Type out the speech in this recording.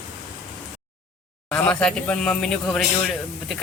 मामासाठी पण मम्मीने खोबऱ्याची ते.